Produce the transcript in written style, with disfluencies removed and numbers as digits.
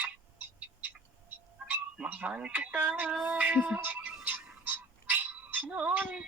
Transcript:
Mahal kita. Noon.